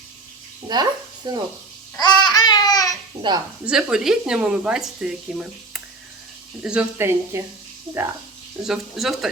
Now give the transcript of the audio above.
Да, синок? Да. Вже по літньому ви бачите, які ми жовтенькі. Да.